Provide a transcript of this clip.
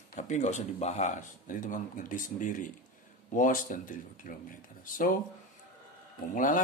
Tapi nggak usah dibahas, nanti teman ngerti sendiri. Was dan 3 km. So, mau mulai.